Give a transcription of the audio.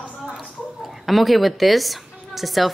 I'm okay with this to sell.